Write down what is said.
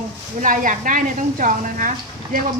เวลาอยากได้เนี่ยต้องจองนะคะ เรียกว่า